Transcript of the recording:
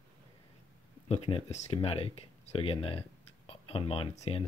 Looking at the schematic, so again, there on mine it's the end.